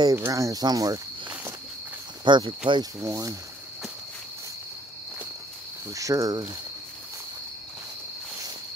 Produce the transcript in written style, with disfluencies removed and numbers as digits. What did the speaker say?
Cave around here somewhere. Perfect place for one. For sure.